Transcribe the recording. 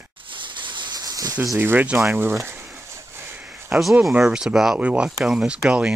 This is the ridge line I was a little nervous about. We walked down this gully.